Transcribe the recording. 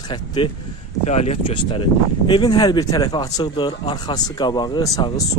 Xətti fəaliyyət göstərir. Evin hər bir tərəfi açıqdır, arxası, qabağı, sağı, solu.